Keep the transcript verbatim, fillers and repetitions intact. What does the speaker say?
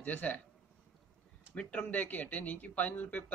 जैसे mid term दे के हटे नहीं कि फाइनल पेपर।